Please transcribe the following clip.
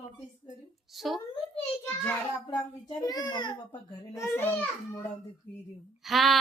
Notice કર્યું? શું? જ્યારે આપણે આમ વિચારીએ કે મમ્મી પપ્પા ઘરે નહીં, શાંતિ મોડા સુધી સુઈ રહ્યું. હા.